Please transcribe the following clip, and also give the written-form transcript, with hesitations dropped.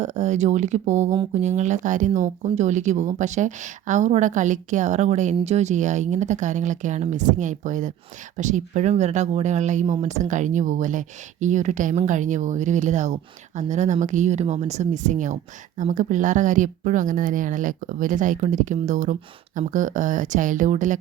ജോലിക്ക് പോകും, കുഞ്ഞുങ്ങളുടെ കാര്യം നോക്കും, ജോലിക്ക് പോകും. പക്ഷേ അവരുടെ കൂടെ കളിക്കുക, അവരുടെ കൂടെ എൻജോയ് ചെയ്യുക, ഇങ്ങനത്തെ കാര്യങ്ങളൊക്കെയാണ് മിസ്സിങ് ആയിപ്പോയത്. പക്ഷേ ഇപ്പോഴും ഇവരുടെ കൂടെയുള്ള ഈ മൊമെൻറ്റ്സും കഴിഞ്ഞു പോകുമല്ലേ, ഈ ഒരു ടൈമും കഴിഞ്ഞു പോകും, ഇവർ വലുതാകും. അന്നേരം നമുക്ക് ഈ ഒരു മൊമെൻറ്റ്സും മിസ്സിങ് ആവും. നമുക്ക് പിള്ളേരുടെ കാര്യം എപ്പോഴും അങ്ങനെ തന്നെയാണല്ലേ, വലുതായിക്കൊണ്ടിരിക്കും തോറും നമുക്ക് ചൈൽഡ്ഹുഡിലെ.